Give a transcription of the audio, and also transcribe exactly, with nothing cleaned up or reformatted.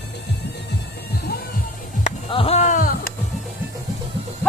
আহা।